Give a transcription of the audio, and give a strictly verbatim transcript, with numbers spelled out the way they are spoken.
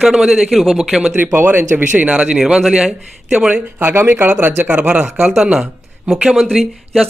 मध्ये देखील उपमुख्यमंत्री पवार यांच्याविषयी नाराजी निर्माण झाली आहे. त्यामुळे आगामी काळात राज्यकारभार हाताळताना मुख्यमंत्री या.